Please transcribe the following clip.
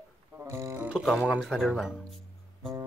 ちょっと甘噛みされるな。